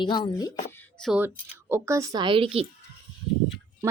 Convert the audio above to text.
ఉంది. సో ఒక సైడ్కి.